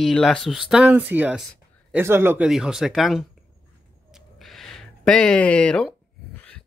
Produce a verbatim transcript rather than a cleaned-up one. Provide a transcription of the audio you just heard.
Y las sustancias. Eso es lo que dijo Secan. Pero